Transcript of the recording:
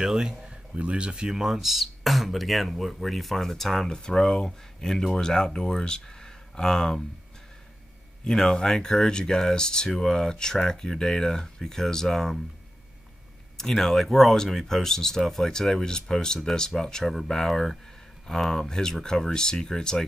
Chilly. We lose a few months. But again, where do you find the time to throw indoors, outdoors? You know, I encourage you guys to track your data because, you know, like we're always going to be posting stuff. Like today we just posted this about Trevor Bauer, his recovery secrets.